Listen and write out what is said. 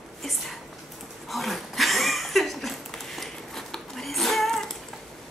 Is that? Hold on. What is that?